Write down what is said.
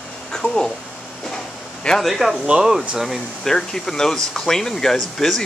Cool. Yeah, they got loads. I mean, they're keeping those cleaning guys busy.